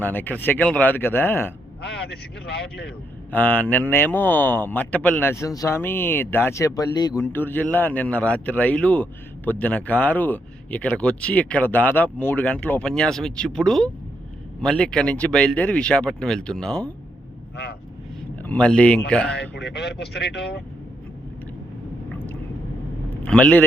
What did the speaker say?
ఇక్కడ సిగ్నల్ రాదు కదా. అదే సిగ్నల్ రావట్లేదు. నిన్నేమో మట్టపల్లి నరసింహస్వామి, దాచేపల్లి, గుంటూరు జిల్లా. నిన్న రాత్రి రైలు, పొద్దున కారు, ఇక్కడికి వచ్చి ఇక్కడ దాదాపు 3 గంటలు ఉపన్యాసం ఇచ్చి ఇప్పుడు మళ్ళీ ఇక్కడి నుంచి బయలుదేరి విశాఖపట్నం వెళ్తున్నాం. మళ్ళీ ఇంకా ఇప్పుడు ఎప్పటి వరకు వస్తారు ఇటు? మళ్ళీ.